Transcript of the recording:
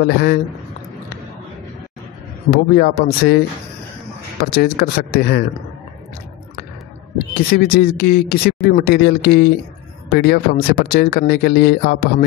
हैं, वो भी आप हमसे परचेज कर सकते हैं। किसी भी चीज़ की, किसी भी मटेरियल की PDF हमसे परचेज करने के लिए आप हमें।